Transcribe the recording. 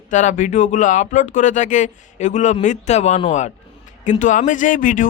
তারা ভিডিওগুলো আপলোড করে থাকে, এগুলো মিথ্যা বানোয়াট। কিন্তু আমি যেই ভিডিও